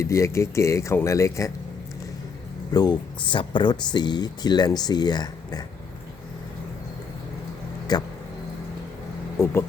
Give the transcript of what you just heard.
เดียเก๋ๆของนาเล็กฮะ ปลูกสับปะรดสีทิแลนเซียนะ กับ อุป